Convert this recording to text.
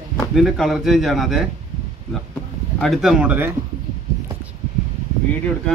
ഇതിന്റെ colour change ആണ്. അതെ, ഇതാ അടുത്ത മോഡല്. വീഡിയോ എടുക്കാൻ.